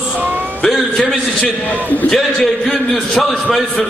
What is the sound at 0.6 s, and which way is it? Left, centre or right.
A man's voice, centre.